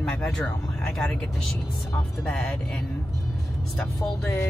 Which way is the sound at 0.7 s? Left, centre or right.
Centre.